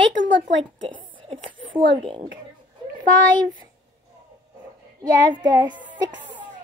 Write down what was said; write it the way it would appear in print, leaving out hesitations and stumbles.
Make it look like this. It's floating. 5. You have the 6.